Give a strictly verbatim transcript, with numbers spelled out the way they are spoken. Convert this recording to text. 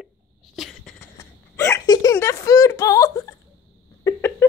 In the food bowl.